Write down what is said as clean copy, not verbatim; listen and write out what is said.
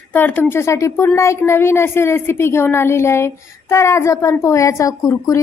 तर तुमच्यासाठी पुन्हा एक नवीन अशी रेसिपी घेऊन आलेली आहे. तर आज आपण पोह्याचा कुरकुरीत.